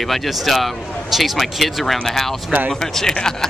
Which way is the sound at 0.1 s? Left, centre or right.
Centre.